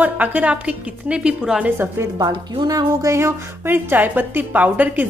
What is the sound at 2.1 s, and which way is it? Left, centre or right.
Speech, right.